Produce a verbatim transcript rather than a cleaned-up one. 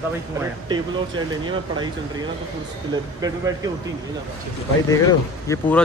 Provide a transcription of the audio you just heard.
भाई क्यों आया? टेबल और चेयर लेनी है, मैं पढ़ाई चल रही है ना, तो कुर्सी बेड पे बैठ के होती नहीं है ज़्यादा अच्छे से। भाई देख रहे हो ये पूरा।